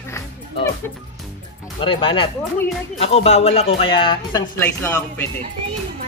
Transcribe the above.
Oh. Mare, banat. Ako, bawal ako, kaya isang slice lang ako pwede.